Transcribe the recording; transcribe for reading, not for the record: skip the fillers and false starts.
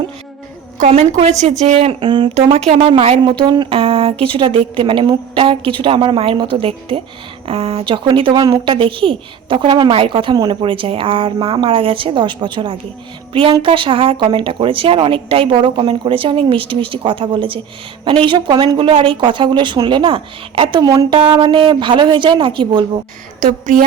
Comment করেছে যে তোমাকে আমার মায়ের মতন কিছুটা দেখতে, মানে মুখটা কিছুটা আমার মায়ের মতো দেখতে। যখনই তোমার মুখটা দেখি তখন আমার মায়ের কথা মনে পড়ে যায়। আর মা মারা গেছে 10 বছর আগে। প্রিয়াঙ্কা সাহা কমেন্টটা করেছে, আর অনেকটাই বড় কমেন্ট করেছে, অনেক মিষ্টি মিষ্টি কথা বলেছে। মানে এইসব কমেন্টগুলো আর এই কথাগুলো শুনলে না এত মনটা মানে ভালো হয়ে যায় না কি বলবো। তো প্রিয়া।